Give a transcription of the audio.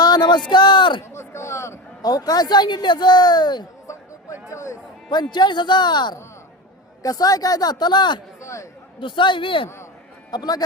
नमस्कार. अहो, काय सांगितले? 45,000. कसं आहे काय दाताला? दुसरा आहे बी. आपला.